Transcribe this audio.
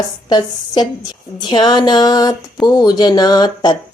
स्तस्य ध्यानात् पूजनात्।